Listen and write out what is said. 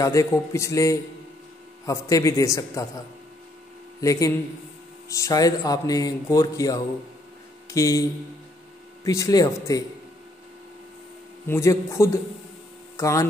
को पिछले हफ्ते भी दे सकता था, लेकिन शायद आपने गौर किया हो कि पिछले हफ्ते मुझे खुद कान।